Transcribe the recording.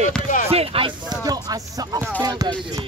Shit, I felt that shit.